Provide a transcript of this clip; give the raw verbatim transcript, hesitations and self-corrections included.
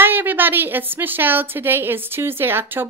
Hi everybody, it's Michelle. Today is Tuesday, October